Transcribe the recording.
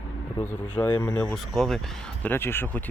Розгружає мене воскови. До речі, що хотів.